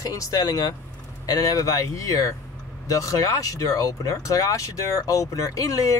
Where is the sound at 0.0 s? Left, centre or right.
Left.